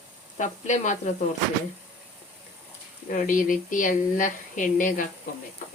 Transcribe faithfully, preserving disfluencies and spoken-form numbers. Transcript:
ತಪ್ಪಲೆ ಮಾತ್ರ ತೋರಿಸಿ ನೋಡಿ. ಈ ರೀತಿ ಎಲ್ಲ ಎಣ್ಣೆಗೆ ಹಾಕ್ಕೋಬೇಕು.